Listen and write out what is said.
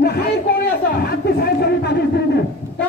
কি কৰি আছা? হাতটো চাইছ, আমি পাকিস্তান।